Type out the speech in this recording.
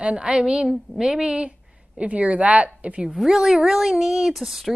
And I mean, maybe if you really, really need to